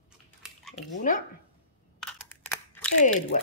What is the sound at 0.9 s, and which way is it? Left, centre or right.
Speech, left.